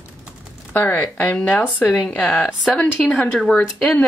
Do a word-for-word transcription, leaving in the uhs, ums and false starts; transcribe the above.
All right, I'm now sitting at seventeen hundred words in.